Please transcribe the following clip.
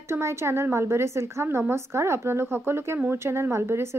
To my channel Mulberry Silk Hub. নমস্কাৰ আপোনালোক সকলোকে মোৰ চেনেল মালবেৰী।